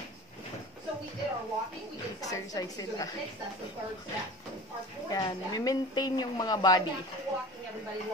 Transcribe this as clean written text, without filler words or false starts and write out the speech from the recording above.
So we did our walking, we did side steps, Exercise sila. Kicks, that's the third step. Our fourth Yan, step, maintain yung mga body. Back to walking, everybody.